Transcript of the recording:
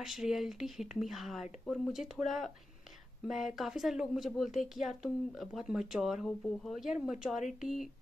Reality hit me hard. और मुझे थोड़ा, मैं काफ़ी सारे लोग मुझे बोलते हैं कि यार तुम बहुत मच्योर हो, वो हो, यार मच्योरिटी।